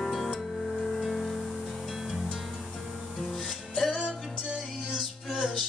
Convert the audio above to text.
Every day is precious.